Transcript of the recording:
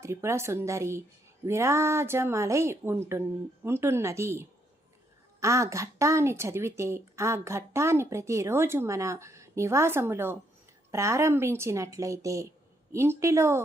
త్రిపుర సుందరి విరాజమలై ఉంటున్నది. ఆ ఘట్టాన్ని చదివితే, ఆ ఘట్టాన్ని ప్రతిరోజు మన నివాసములో ప్రారంభించినట్లయితే ఇంటిలో.